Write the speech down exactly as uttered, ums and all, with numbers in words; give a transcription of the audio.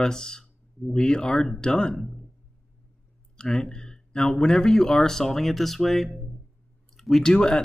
Us, we are done. All right. Now, whenever you are solving it this way, we do at